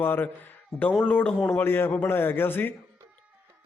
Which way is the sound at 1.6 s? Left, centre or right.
Left.